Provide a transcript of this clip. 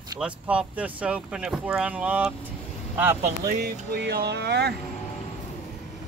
Let's pop this open if we're unlocked. I believe we are.